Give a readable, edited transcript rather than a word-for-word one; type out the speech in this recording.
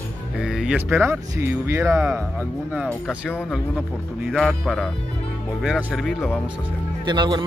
Y esperar si hubiera alguna ocasión, alguna oportunidad para volver a servir, lo vamos a hacer. ¿Tiene algo en